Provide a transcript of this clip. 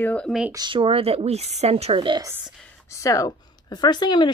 Make sure that we center this. So the first thing I'm going to